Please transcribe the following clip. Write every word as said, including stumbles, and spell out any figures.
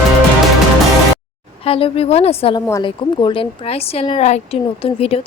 Hello everyone, আসসালামু আলাইকুম। Golden price চ্যানেলের আরেকটি নতুন ভিডিওতে।